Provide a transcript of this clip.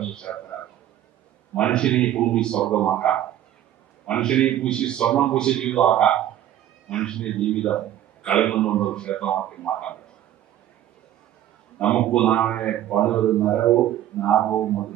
ചേർത്തലാക്കും. മനുഷ്യനെ ഈ ഭൂമി സ്വർഗമാക്കാം, മനുഷ്യനെ പൂശി സ്വർണം പൂശി ജീവിതമാക്കാം, മനുഷ്യന്റെ ജീവിതം കളിമണ്ണുകൊണ്ട് ക്ഷേത്രമാക്കി മാറ്റാൻ പറ്റും. നമുക്ക് നാളെ പണിതൊരു നരകവും നാഗവും.